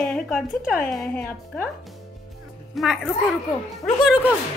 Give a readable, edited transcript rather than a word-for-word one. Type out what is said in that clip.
है कौन सा टॉय आया है आपका? रुको रुको रुको रुको।